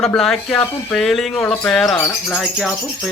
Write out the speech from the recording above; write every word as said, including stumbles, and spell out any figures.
Black ക്യാപ്പും പേളിങ്ങും ഉള്ള പെയറാണ്. Black ക്യാപ്പും.